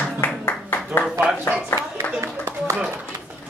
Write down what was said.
Door 5 chops.